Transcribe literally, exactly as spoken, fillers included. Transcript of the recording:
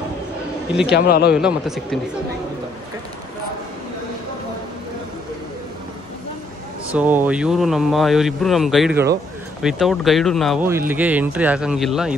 ಇಲ್ಲಿ camera hello ಇಲ್ಲ, ಮತ್ತೆ ಸಿಗ್ತೀನಿ. ಸೊ ಇವರು ನಮ್ಮ ಇವರಿಬ್ಬರು ನಮ್ಮ ಗೈಡ್ಗಳು. ವಿತೌಟ್ ಗೈಡು ನಾವು ಇಲ್ಲಿಗೆ ಎಂಟ್ರಿ ಆಗಂಗಿಲ್ಲ.